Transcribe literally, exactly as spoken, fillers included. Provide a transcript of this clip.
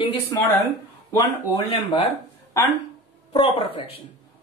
In this model, one whole number and proper fraction.